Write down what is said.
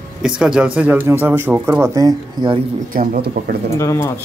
इसका जल्द से जल्द जो सा वो शौक करवाते हैं। यार, ये कैमरा तो पकड़ देना।